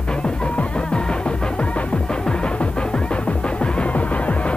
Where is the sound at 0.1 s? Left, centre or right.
Centre.